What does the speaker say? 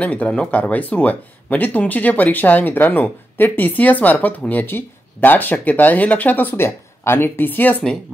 मित्रांनो कारवाई सुरू आहे. म्हणजे तुमची जे परीक्षा आहे मित्रांनो, ते TCS मार्फत होण्याची दाट शक्यता आहे, हे लक्षात असू द्या. आणि TCSने.